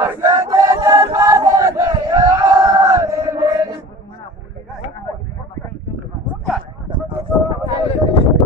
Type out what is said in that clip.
جدد المدد يا عارفين.